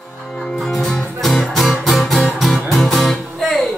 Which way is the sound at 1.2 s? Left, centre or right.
Centre.